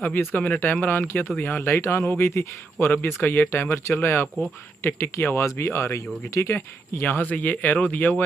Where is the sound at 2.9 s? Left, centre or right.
Left.